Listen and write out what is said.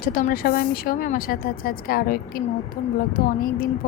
তোমরা সবাই, আমি সৌমি, আমার সাথে আছে আজকে আরও একটি নতুন ব্লগ। তো অনেক দিন।